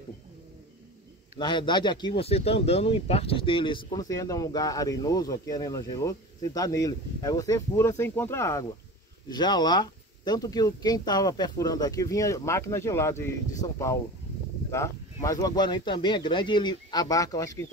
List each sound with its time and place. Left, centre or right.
1.4 s speech: centre
15.2 s speech: centre